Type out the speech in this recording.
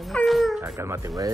Ah, cálmate, güey.